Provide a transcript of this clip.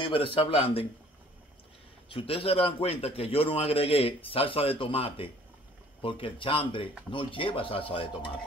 Víveres se ablanden. Si ustedes se dan cuenta que yo no agregué salsa de tomate, porque el chambre no lleva salsa de tomate.